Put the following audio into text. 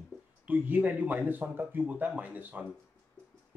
तो ये वैल्यू -1 का क्यूब होता है -1।